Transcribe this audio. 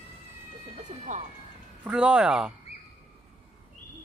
这什么情况？不知道呀。